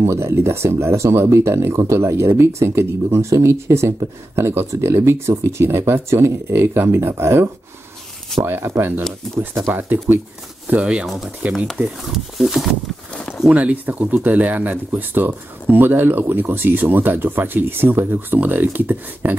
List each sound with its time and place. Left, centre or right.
0.0 s speech: right
10.8 s speech: centre
11.8 s speech: centre
13.5 s speech: right